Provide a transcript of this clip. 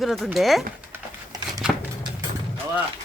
그러던데. 나와.